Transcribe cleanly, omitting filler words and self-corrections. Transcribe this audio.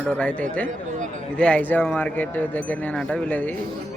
రైతు అయితే. ఇదే ఐజా మార్కెట్ దగ్గరనేనట వీళ్ళది.